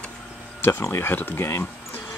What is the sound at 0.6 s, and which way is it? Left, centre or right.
Speech, left.